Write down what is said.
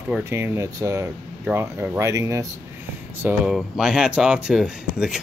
Software team that's writing this. So my hat's off to the